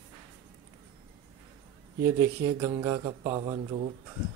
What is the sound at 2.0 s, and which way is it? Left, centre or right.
Speech, centre.